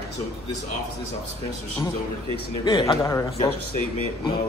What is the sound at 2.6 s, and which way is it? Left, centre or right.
Speech, centre.